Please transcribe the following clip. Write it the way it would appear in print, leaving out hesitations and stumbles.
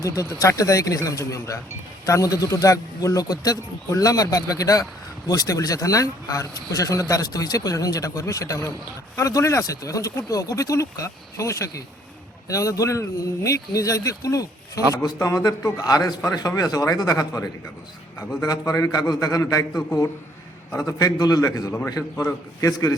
দুটো চারটে দাগে কিনেছিলাম জমি আমরা, তার মধ্যে দুটো দাগ বললো করতে করলাম, আর বাদ বাকিটা বসতে বলেছে থানায়। আর প্রশাসনের দ্বারস্থ হয়েছে, প্রশাসন যেটা করবে সেটা আমরা দলিল আছে তো, এখন কপি তুলুক কা, সমস্যা কি? আমাদের দলিল নিক, নিজে দিক তুলুক। কাগজ তো আমাদের তো RS পারে সবই আছে, ওরাই তো দেখাতে পারেনি কাগজ। কাগজ দেখাতে পারেনি, কাগজ দেখানোর দায়িত্ব কোর্ট। ওরা তো ফেক দলিল দেখেছিল, আমরা সে পরে কেস করেছি।